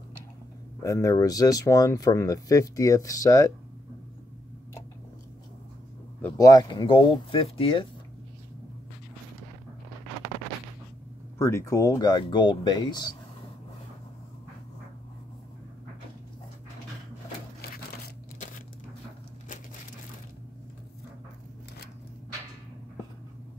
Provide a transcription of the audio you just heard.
Then there was this one from the 50th set. The black and gold 50th. Pretty cool, got gold base.